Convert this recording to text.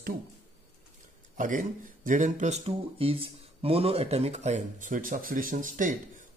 2. Again, Zn plus 2 is monoatomic ion, so its oxidation state